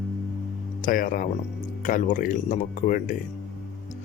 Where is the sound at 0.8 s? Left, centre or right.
Left.